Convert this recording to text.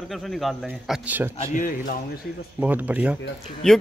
करके उसे निकाल देंगे। अच्छा। और ये हिलाओगे इसी बस। बहुत बढ़िया। यो।